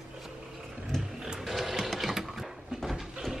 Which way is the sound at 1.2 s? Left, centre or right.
Centre.